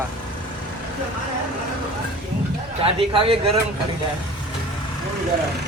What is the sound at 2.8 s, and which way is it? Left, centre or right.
Speech, centre.